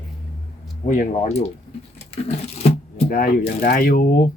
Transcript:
โอ้ยยังร้อนอยู่ ยังได้อยู่ยังได้อยู่